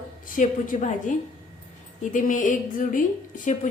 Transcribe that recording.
शेपूची भाजी. इथे मी एक जुडी शेपू.